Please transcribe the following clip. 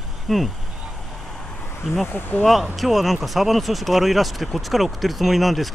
うん。今ここは、今日はなんかサーバーの調子が悪いらしくて、こっちから送ってるつもりなんです。